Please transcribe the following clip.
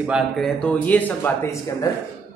बात करें तो ये सब बातें इसके अंदर।